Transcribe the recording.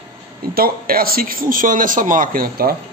Então é assim que funciona nessa máquina, tá?